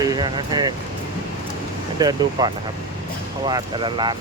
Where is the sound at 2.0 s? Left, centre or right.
Centre.